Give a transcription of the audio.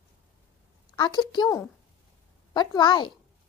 आखिर क्यों? But why?